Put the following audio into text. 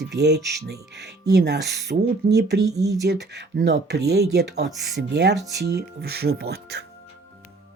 Вечный, и на суд не приидет, но прейдет от смерти в живот.